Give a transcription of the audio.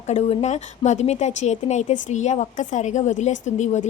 అక్కడ ఉన్న మధుమిత చేతినైతే శ్రీయ ఒక్కసారిగా వదిలేస్తుంది.